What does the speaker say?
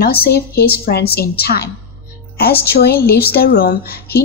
Not save his friends in time. As Choying leaves the room, he